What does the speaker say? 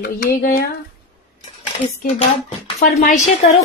ये गया। इसके बाद फरमाइशें करो।